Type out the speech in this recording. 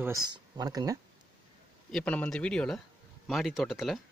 Viewers வணக்கங்க. இப்போ நம்ம இந்த வீடியோவில் மாடி தோட்டத்தில்